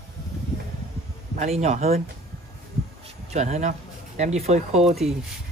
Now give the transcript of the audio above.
3 ly nhỏ hơn, chuẩn hơn không? Em đi phơi khô thì.